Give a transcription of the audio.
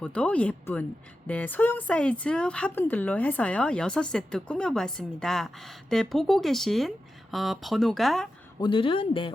예쁜 네, 소형 사이즈 화분들로 해서요. 6세트 꾸며보았습니다. 네, 보고 계신 번호가 오늘은 네,